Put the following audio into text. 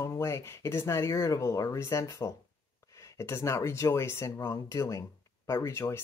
Own way. It is not irritable or resentful. It does not rejoice in wrongdoing, but rejoices.